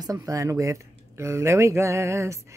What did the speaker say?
Some fun with glowy glass.